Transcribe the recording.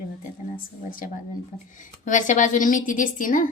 होत्या त्यांना असं वरच्या बाजूने पण, वरच्या बाजूने मेथी दिसती ना.